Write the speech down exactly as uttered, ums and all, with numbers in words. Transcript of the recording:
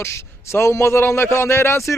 Savunma zararına yakalandı Eren.